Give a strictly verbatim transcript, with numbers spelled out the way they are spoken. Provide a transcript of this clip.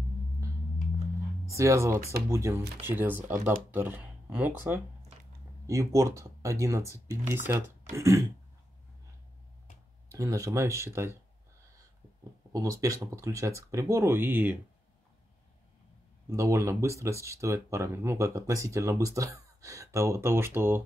Связываться будем через адаптер Moxa U-порт одиннадцать пятьдесят. И нажимаю «Считать». Он успешно подключается к прибору и довольно быстро считывает параметры. Ну, как относительно быстро того, того, что